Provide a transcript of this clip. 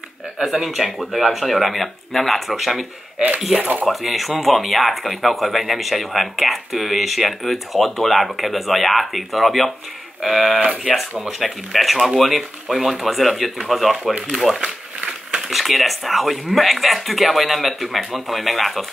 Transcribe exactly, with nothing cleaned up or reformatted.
Ezzel nincsen kód, legalábbis nagyon remélem. Nem látok semmit. E, ilyet akart, ugyanis van valami játék, amit meg akar venni, nem is egy, hanem kettő, és ilyen öt-hat dollárba kerül ez a játék darabja. E, úgyhogy ezt fogom most neki becsomagolni. Ahogy mondtam, az előbb jöttünk haza, akkor hívott és kérdezte, hogy megvettük-e, vagy nem vettük meg. Mondtam, hogy meglátod.